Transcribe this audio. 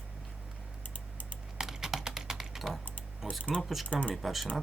Так, ось кнопочка, мій перший.